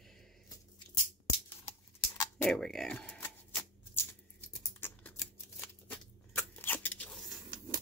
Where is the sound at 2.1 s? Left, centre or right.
Centre.